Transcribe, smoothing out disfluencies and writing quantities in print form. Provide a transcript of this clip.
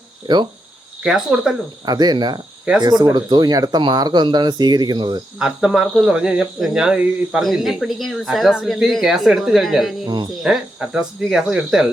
യോ. കേസ് കൊടുത്തല്ലോ. അത് തന്നെ, കേസ് കൊടുത്തു. ഇനി അടുത്ത മാർഗം എന്താണ് സ്വീകരിക്കുന്നത്? അടുത്ത മാർഗം എന്ന് പറഞ്ഞു കഴിഞ്ഞാൽ ഞാൻ ഈ പറഞ്ഞില്ലേ, അട്രോസിറ്റി കേസ് എടുത്തു കഴിഞ്ഞാൽ, അട്രോസിറ്റി കേസ് എടുത്താൽ.